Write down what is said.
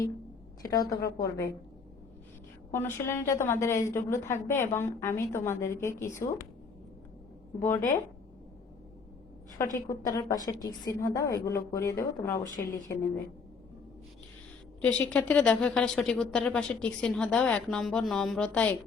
সেটাও তোমরা পড়বে। অনুশীলনীটা তোমাদের SW থাকবে এবং আমি তোমাদেরকে কিছু বোর্ডে সঠিক উত্তরের পাশে টিক চিহ্ন দাও, এগুলো করিয়ে দেবো, তোমরা অবশ্যই লিখে নেবে। প্রিয় শিক্ষার্থীরা দেখো, এখানে সঠিক উত্তরের পাশে টিক চিহ্ন দাও। 1 নম্বর নম্রতা।